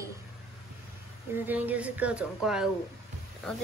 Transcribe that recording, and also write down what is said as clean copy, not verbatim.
这边就是各种怪物，然后。